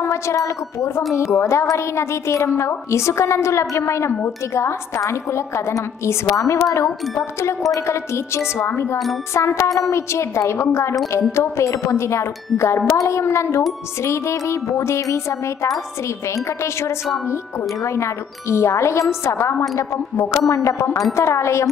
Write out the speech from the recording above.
సంవత్సరాలకు పూర్వమే గోదావరి నదీ తీరంలో ఇసుకనందు లభ్యమైన మూర్తిగా స్థానికుల కథనం. ఈ స్వామివారు భక్తుల కోరికలు తీర్చే స్వామిగాను, సంతానం ఇచ్చే దైవంగాను ఎంతో పేరు పొందినారు. గర్భాలయం నందు శ్రీదేవి భూదేవి సమేత శ్రీ వెంకటేశ్వర స్వామి కొలువైనాడు. ఈ ఆలయం సభా మండపం, ముఖ మండపం, అంతరాలయం.